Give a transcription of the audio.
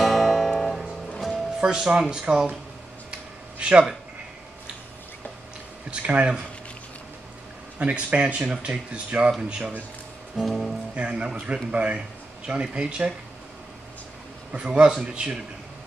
First song is called Shove It. It's kind of an expansion of Take This Job and Shove It. And that was written by Johnny Paycheck. Or if it wasn't, it should have been.